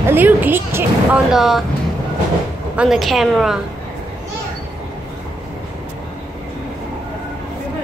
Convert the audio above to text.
A little glitch on the camera.